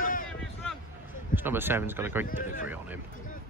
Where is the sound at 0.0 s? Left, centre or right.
Left.